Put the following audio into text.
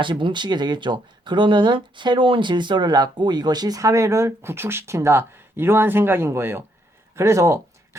다시 뭉치게 되겠죠. 그러면은 새로운 질서를 낳고 이것이 사회를 구축시킨다. 이러한 생각인 거예요. 그래서